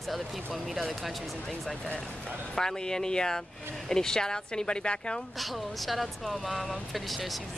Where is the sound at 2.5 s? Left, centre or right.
Centre.